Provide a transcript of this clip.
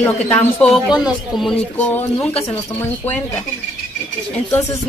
Lo que tampoco nos comunicó, nunca se nos tomó en cuenta. Entonces,